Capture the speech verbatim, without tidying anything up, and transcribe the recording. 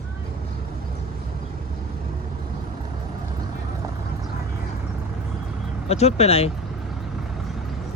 ประชุดไปไหน?